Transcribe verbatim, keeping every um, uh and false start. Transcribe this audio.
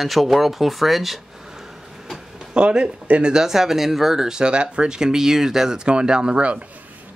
Whirlpool fridge on it, and it does have an inverter, so that fridge can be used as it's going down the road.